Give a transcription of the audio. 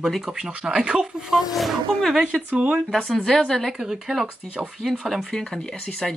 Überlege, ob ich noch schnell einkaufen fahre, um mir welche zu holen. Das sind sehr, sehr leckere Kellogg's, die ich auf jeden Fall empfehlen kann. Die esse ich seit